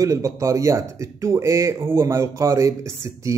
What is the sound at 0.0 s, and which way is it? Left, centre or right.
Speech, right.